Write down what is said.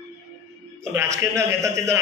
पण राजकीय न घेता ते जर.